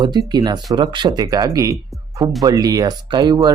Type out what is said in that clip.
ಬದುಕಿನ ಸುರಕ್ಷತೆಗಾಗಿ ಹುಬ್ಬಳ್ಳಿಯ ಸ್ಕೈವರ್ಡ್.